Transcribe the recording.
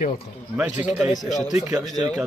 Magic Ace, ešte 3 krát.